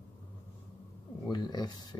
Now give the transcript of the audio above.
وال F.